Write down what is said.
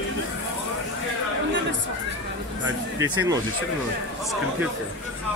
Ya desek ne olacak canım? Sıkıntı yok ya.